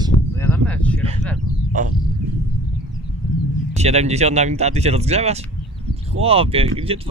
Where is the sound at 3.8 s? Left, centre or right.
Centre.